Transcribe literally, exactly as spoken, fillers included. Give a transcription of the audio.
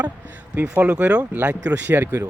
তুমি ফলো করো, লাইক করো, শেয়ার করো।